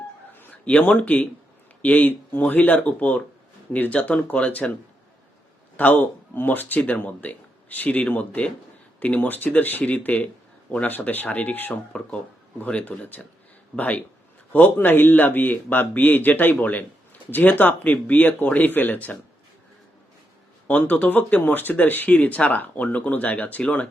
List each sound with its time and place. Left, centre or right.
0.6 s speech: left
5.7 s speech: left
9.2 s speech: left
9.8 s speech: left
12.8 s speech: left
20.7 s speech: left